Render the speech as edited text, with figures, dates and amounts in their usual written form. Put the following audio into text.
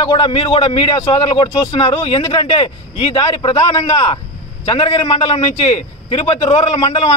కూడా మీరు కూడా మీడియా సోదరులు కూడా చూస్తున్నారు. ఎందుకంటే ఈ దారి ప్రధానంగా చంద్రగిరి మండలం నుంచి తిరుపతి రూరల్ మండలం.